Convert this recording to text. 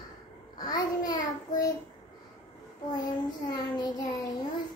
आज मैं आपको एक पोएम सुनाने जा रही हूँ।